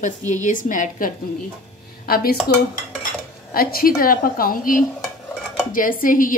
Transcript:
पत्ती है ये इसमें ऐड कर दूंगी। अब इसको अच्छी तरह पकाऊंगी। जैसे ही ये